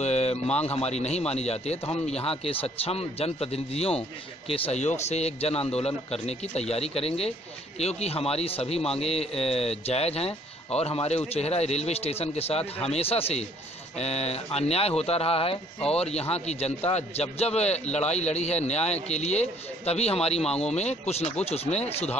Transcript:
मांग हमारी नहीं मानी जाती है तो हम यहाँ के सक्षम जनप्रतिनिधियों के सहयोग से एक जन आंदोलन करने की तैयारी करेंगे, क्योंकि हमारी सभी मांगें जायज़ हैं और हमारे उचेहरा रेलवे स्टेशन के साथ हमेशा से अन्याय होता रहा है और यहाँ की जनता जब जब लड़ाई लड़ी है न्याय के लिए, तभी हमारी मांगों में कुछ न कुछ उसमें सुधार।